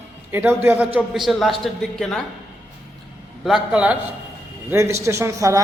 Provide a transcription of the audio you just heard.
এটাও 2024-এর লাস্টের দিক কেনা, black colour, registration ছাড়া।